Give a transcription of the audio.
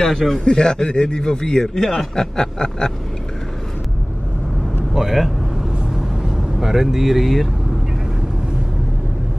Ja, zo. Ja, niveau 4. Ja. Mooi hè? Een paar rendieren hier.